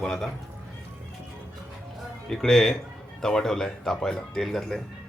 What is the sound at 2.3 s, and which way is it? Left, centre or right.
Speech, centre.